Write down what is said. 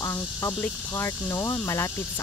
Ang public park, no, malapit sa